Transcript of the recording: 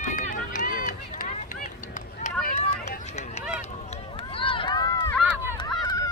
Chance.